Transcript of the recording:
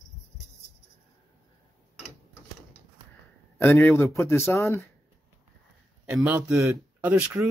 And then you're able to put this on and mount the other screw.